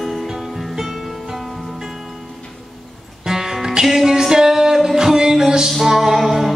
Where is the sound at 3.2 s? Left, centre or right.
Centre.